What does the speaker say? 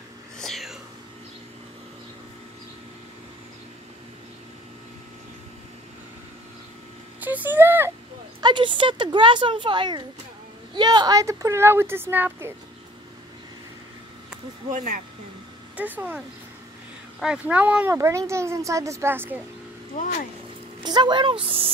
Did you see that? What? I just set the grass on fire. Uh-oh. Yeah, I had to put it out with this napkin. With what napkin? This one. Alright, from now on, we're burning things inside this basket. Why? Because that way I don't